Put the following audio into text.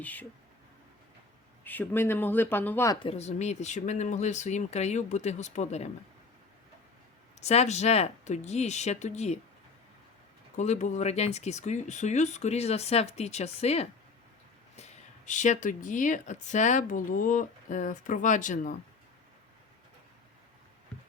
Щоб ми не могли панувати, розумієте, щоб ми не могли в своїм краю бути господарями. Це вже тоді, ще тоді, коли був Радянський Союз, скоріш за все, в ті часи, ще тоді це було впроваджено.